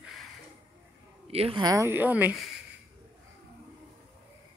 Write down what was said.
Ye hɔn ylɔ́ mi.